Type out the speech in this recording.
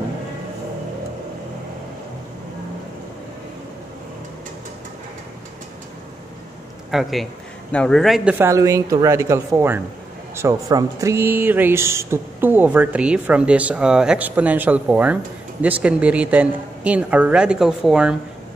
Okay, now rewrite the following to radical form. So from 3 raised to 2 over 3, from this exponential form, this can be written in a radical form.